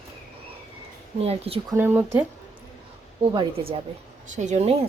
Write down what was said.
উনি আর কিছুক্ষণের মধ্যে ও বাড়িতে যাবে, সেই জন্যই।